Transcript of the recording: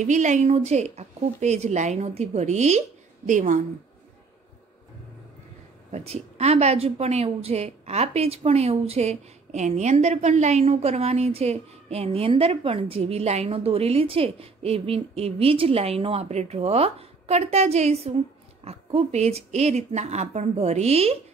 એવી લાઈનો છે, આખું પેજ લાઈનોથી ભરી દેવાનું. પછી આ બાજુ પણ એવું છે, આ પેજ પણ એવું છે, એની અંદર પણ લાઈનો કરવાની છે. એની અંદર પણ જેવી લાઈનો દોરેલી છે એવી એવી જ લાઈનો આપણે ડ્રો કરતા જઈશું. આખું પેજ એ રીતના આ પણ ભરી.